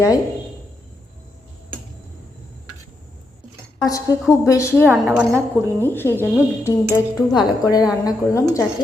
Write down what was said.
যায়। আজকে খুব বেশি রান্নাবান্না করিনি, সেই জন্য ডিমটা একটু ভালো করে রান্না করলাম যাতে।